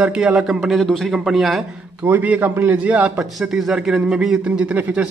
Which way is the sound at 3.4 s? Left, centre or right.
Centre.